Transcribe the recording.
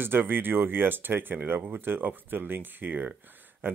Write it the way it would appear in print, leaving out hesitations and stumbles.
This is the video he has taken it. I will put the link here. And